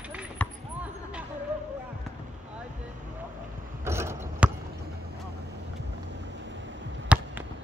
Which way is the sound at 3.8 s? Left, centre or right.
Centre.